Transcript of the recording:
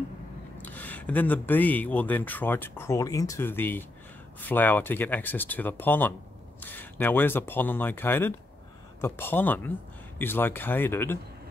And then the bee will then try to crawl into the flower to get access to the pollen. Now, where's the pollen located? The pollen is located